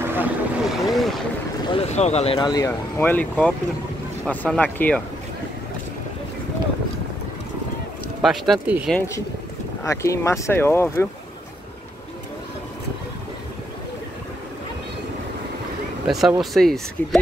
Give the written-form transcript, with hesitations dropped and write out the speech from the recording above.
Bastante gente. Olha só, galera, ali, ó, um helicóptero passando aqui, ó. Bastante gente aqui em Maceió, viu? Peço a vocês que